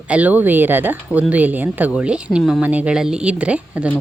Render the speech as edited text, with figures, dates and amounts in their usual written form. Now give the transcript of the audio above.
ಅಲೋವೇರಾದ ಒಂದು ಎಲೆಯನ್ನು ತಗೊಳ್ಳಿ. ನಿಮ್ಮ ಮನೆಗಳಲ್ಲಿ ಇದ್ದರೆ ಅದನ್ನು.